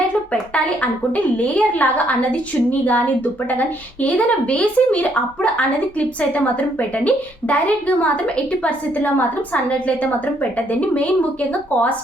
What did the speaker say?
పెట్టాలి అనుకుంటే లేయర్ లాగా అన్నది చున్నీ కానీ దుప్పట కానీ ఏదైనా వేసి మీరు అప్పుడు అన్నది క్లిప్స్ అయితే మాత్రం పెట్టండి. డైరెక్ట్గా మాత్రం ఎట్టి పరిస్థితుల్లో మాత్రం సన్లైట్లో అయితే మాత్రం పెట్టద్దండి. మెయిన్ ముఖ్యంగా కాస్ట్.